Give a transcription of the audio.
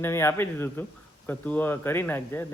મેં આપી દીધું હતું કે તું હવે કરી નાખજે.